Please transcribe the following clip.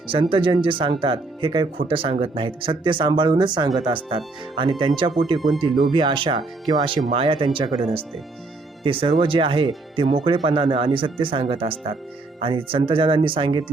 संतजन जे सांगतात हे काही खोटं सांगत नाहीत, सत्य सांभाळूनच सांगत असतात आणि त्यांच्या पोटी कोणती लोभी आशा किंवा अशी माया त्यांच्याकडे नसते. ते सर्व जे आहे ते मोकळेपणानं आणि सत्य सांगत असतात. आणि संतजनांनी सांगितलं.